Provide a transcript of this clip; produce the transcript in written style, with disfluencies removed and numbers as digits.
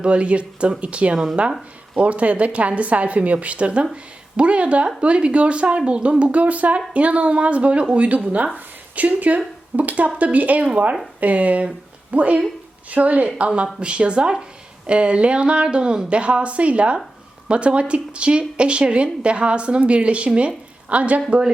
Böyle yırttım iki yanından. Ortaya da kendi selfie'mi yapıştırdım. Buraya da böyle bir görsel buldum. Bu görsel inanılmaz böyle uydu buna. Çünkü bu kitapta bir ev var. Bu ev şöyle anlatmış yazar. Leonardo'nun dehasıyla matematikçi Escher'in dehasının birleşimi ancak böyle.